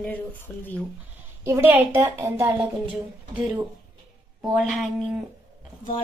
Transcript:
ഒരു full view. ഇവിടെയായിട്ട് എന്താ ഉള്ള കുഞ്ചു? ഇതൊരു വാൾ ഹാങ്ങിങ്.